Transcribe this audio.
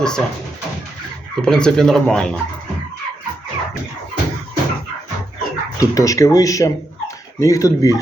То, в принципі, нормально. Тут трошки вище, ну, їх тут більше.